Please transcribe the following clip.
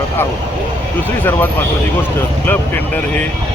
आहोत. दुसरी सर्वात महत्त्वाची गोष्ट, क्लब टेंडर हे.